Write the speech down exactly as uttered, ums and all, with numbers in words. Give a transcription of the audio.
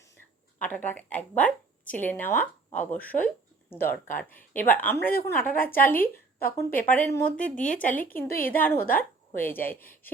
আটাটা একবার চেলে নেওয়া অবশ্যই দরকার। এবার আমরা যখন আটাটা চালি তখন পেপারের মধ্যে দিয়ে চালি, কিন্তু এধার ওধার হয়ে যায়।